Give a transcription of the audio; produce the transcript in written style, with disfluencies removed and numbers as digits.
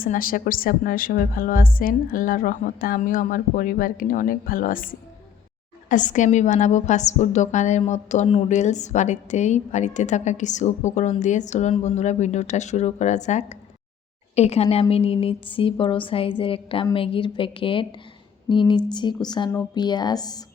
আশা করছি আপনারা সবাই ভালো আছেন। আল্লাহর রহমতে আমিও আমার পরিবারকে নিয়ে অনেক ভালো আছি। আজকে আমি বানাবো ফাস্টফুড দোকানের মতো নুডলস বাড়িতে থাকা কিছু উপকরণ দিয়ে। চলুন বন্ধুরা, ভিডিওটা শুরু করা যাক। এখানে আমি নিয়ে নিচ্ছি বড় সাইজের একটা ম্যাগির প্যাকেট, নিয়ে নিচ্ছি কুচানো পেঁয়াজ।